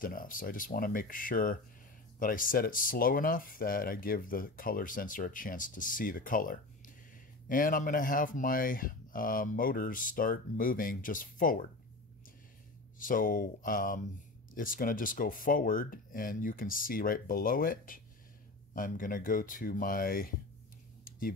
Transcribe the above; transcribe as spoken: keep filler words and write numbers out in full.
Enough. So I just want to make sure that I set it slow enough that I give the color sensor a chance to see the color. And I'm gonna have my uh, motors start moving just forward. So um, it's gonna just go forward, and you can see right below it. I'm gonna go to my